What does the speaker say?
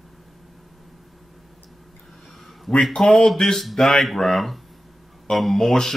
We call this diagram a motion.